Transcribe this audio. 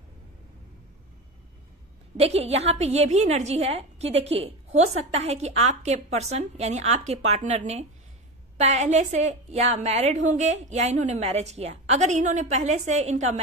देखिए यहाँ पे ये भी एनर्जी है कि देखिए हो सकता है कि आपके पर्सन यानी आपके पार्टनर ने पहले से या मैरिड होंगे या इन्होंने मैरिज किया। अगर इन्होंने पहले से इनका